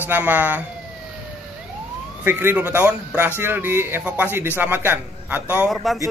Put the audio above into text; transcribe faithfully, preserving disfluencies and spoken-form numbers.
Nama Fikri dua puluh tahun berhasil dievakuasi, diselamatkan atau Korban.